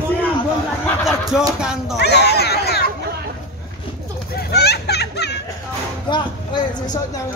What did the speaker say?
Kerja kantor. Enggak, sesuk nyang.